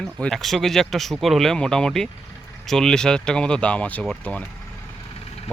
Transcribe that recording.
ওই 100 কেজি একটা শুকর হলে মোটামুটি 40,000 টাকা মতো দাম আছে বর্তমানে।